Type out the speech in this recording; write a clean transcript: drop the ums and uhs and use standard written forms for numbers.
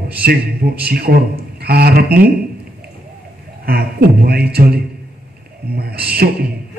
Sing mbok sikor karepmu aku wae jole masuk.